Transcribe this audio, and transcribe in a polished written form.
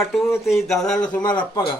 ಅಟ್ಟು ಈ ದನ ಎಲ್ಲ ಸುಮಾರು ಅಪ್ಪಗ.